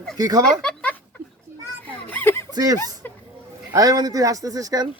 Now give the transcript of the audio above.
কি খাবা? চিপস। আরে মানে তুই হাসতেছিস কেন?